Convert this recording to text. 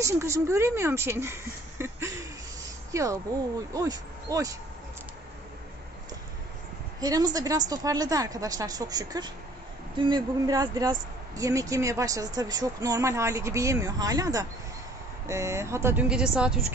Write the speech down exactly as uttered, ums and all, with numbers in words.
Kışım kışım göremiyorum seni. Ya oy oy oy. Hera'mız da biraz toparladı arkadaşlar çok şükür. Dün ve bugün biraz biraz yemek yemeye başladı. Tabii çok normal hali gibi yemiyor hala da. Ee, hatta dün gece saat üç.